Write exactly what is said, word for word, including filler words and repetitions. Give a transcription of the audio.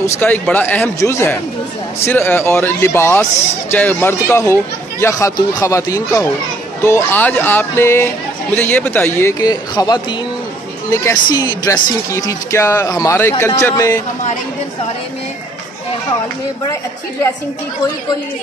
उसका एक बड़ा अहम जुज़ है सिर्फ और लिबास चाहे मर्द का हो या खातून ख़वातीन का हो। तो आज आपने मुझे ये बताइए कि ख़वातीन ने कैसी ड्रेसिंग की थी, क्या हमारे कल्चर में? हमारे इधर सारे में हॉल में बड़ा अच्छी ड्रेसिंग थी। कोई कोई।